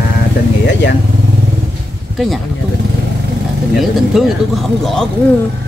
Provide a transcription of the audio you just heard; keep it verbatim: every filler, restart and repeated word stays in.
Tình Nghĩa gì anh? Cái nhà tôi, cái nhà Tình Nghĩa Tình Thương thì tôi cũng không rõ, cũng.